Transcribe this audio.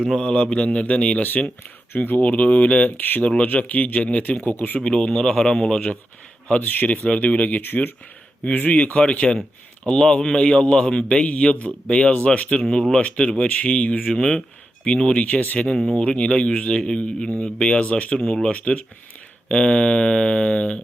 Alabilenlerden eylesin. Çünkü orada öyle kişiler olacak ki cennetin kokusu bile onlara haram olacak. Hadis-i şeriflerde öyle geçiyor. Yüzü yıkarken Allahümme ey Allah'ım beyyid beyazlaştır, nurlaştır veçhi yüzümü binurike senin nurun ile beyazlaştır, nurlaştır.